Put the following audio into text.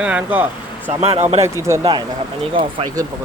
งานก็สามารถเอามาแลก G-turn ได้นะครับ อันนี้ก็ไฟขึ้นปก